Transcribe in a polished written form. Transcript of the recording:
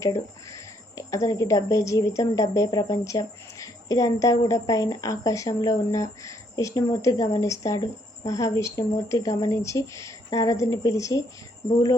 అతనికి డబ్బే జీవితం, డబ్బే ప్రపంచం. ఇదంతా కూడా పైన ఆకాశంలో ఉన్న విష్ణుమూర్తి గమనిస్తాడు. మహావిష్ణుమూర్తి గమనించి నారదుని పిలిచి.